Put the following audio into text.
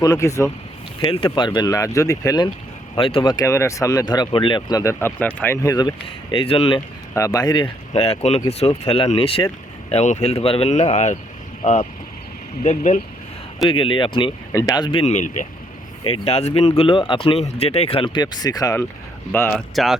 কোনো কিছু ফেলতে পারবেন না। আর যদি ফেলেন হয়তো বা ক্যামেরার সামনে ধরা পড়লে আপনার ফাইন হয়ে যাবে। এই জন্যে বাইরে কোনো কিছু ফেলা নিষেধ এবং ফেলতে পারবেন না। আর দেখবেন গেলে আপনি ডাস্টবিন মিলবে। এই ডাস্টবিনগুলো আপনি যেটাই খান, পেপসি খান বা চা।